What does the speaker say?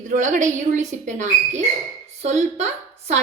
ಇದರೊಳಗಡೆ ಈರುಳ್ಳಿ ಸಿಪ್ಪೆನ ಹಾಕಿ ಸ್ವಲ್ಪ ಸಾಲ್ಟ್.